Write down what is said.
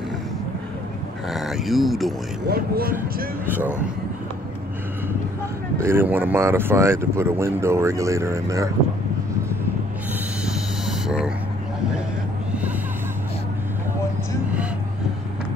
How you doing? So they didn't want to modify it to put a window regulator in there. So.